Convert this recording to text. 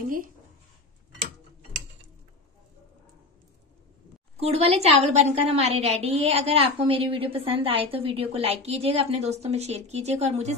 गुड़ वाले चावल बनकर हमारे रेडी है। अगर आपको मेरी वीडियो पसंद आए तो वीडियो को लाइक कीजिएगा, अपने दोस्तों में शेयर कीजिएगा और मुझे।